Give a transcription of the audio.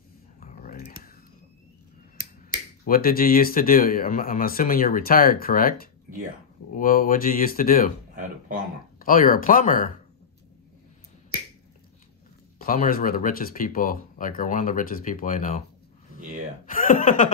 All right. What did you used to do? I'm assuming you're retired, correct? Yeah. What did you used to do? I had a plumber. Oh, you're a plumber. Plumbers were the richest people, like, or one of the richest people I know. Yeah.